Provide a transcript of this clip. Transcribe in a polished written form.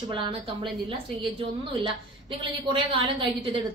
ആണ്, കംപ്ലൈന്റ് ഇല്ല, ശ്രിങ്കേജ് ഒന്നുമില്ല. നിങ്ങൾ ഇനി കുറെ കാലം കഴിഞ്ഞിട്ട് ഇത്.